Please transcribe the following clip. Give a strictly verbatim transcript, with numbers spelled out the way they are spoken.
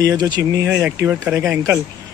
ये जो चिमनी है ये एक्टिवेट करेगा एंकल।